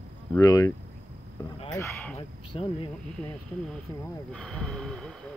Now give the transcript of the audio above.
Really? My son, you can ask him, the only thing I'll ever pound into his head.